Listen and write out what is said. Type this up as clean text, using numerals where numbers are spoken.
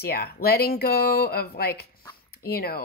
Yeah, letting go of like, you know,